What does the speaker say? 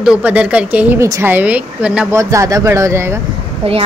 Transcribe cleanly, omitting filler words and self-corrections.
दो पदर करके ही बिछाए हुए, वरना बहुत ज़्यादा बड़ा हो जाएगा। और यहाँ।